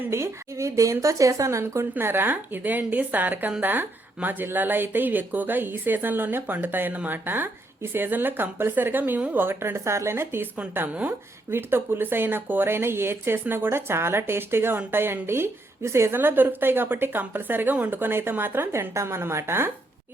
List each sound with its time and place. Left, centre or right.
0.1 s a woman's voice: right
10.6 s speech: right
11.5 s a woman's voice: right